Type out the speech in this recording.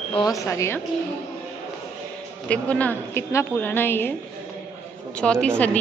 बहुत सारी हैं। देखो ना कितना पुराना है ये, चौथी सदी।